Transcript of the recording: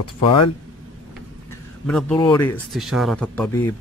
الأطفال. من الضروري استشارة الطبيب.